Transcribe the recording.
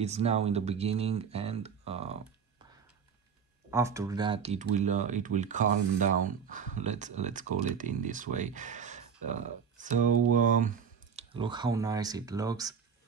It's now in the beginning, and after that it will calm down. Let's call it in this way. Look how nice it looks.